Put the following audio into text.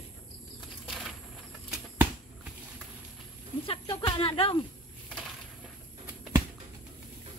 Sakto ka na dong.